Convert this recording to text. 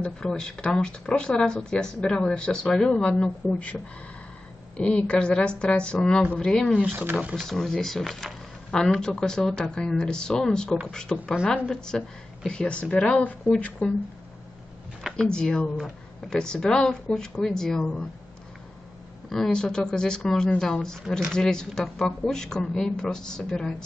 Проще, потому что в прошлый раз вот я собирала, я все свалила в одну кучу и каждый раз тратила много времени, чтобы, допустим, вот здесь вот, а ну только если вот так они нарисованы, сколько штук понадобится, их я собирала в кучку и делала. Опять собирала в кучку и делала. Ну, если только здесь можно, да, вот разделить вот так по кучкам и просто собирать.